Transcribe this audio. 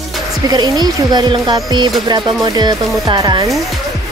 Speaker ini juga dilengkapi beberapa mode pemutaran.